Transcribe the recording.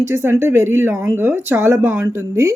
Inches అంటే very long, చాలా బాగుంటుంది.